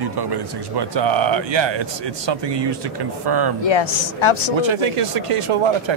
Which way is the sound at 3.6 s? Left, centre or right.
Left.